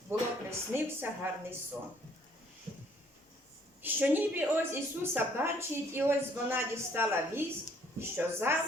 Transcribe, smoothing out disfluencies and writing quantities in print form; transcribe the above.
Було приснився гарний сон. Що ніби ось Ісуса бачить, і ось вона дістала вість, що завтра.